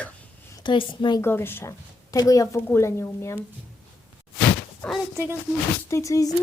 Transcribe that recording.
To jest najgorsze. Tego ja w ogóle nie umiem. Ale teraz muszę tutaj coś.